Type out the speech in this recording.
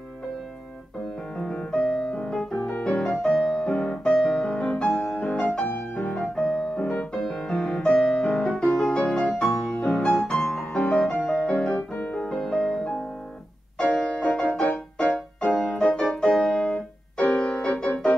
(no speech)